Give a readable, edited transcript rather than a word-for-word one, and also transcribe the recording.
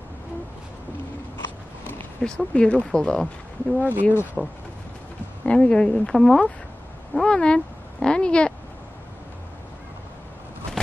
You're so beautiful, though. You are beautiful. There we go. You can come off. Come on, then. Down you get.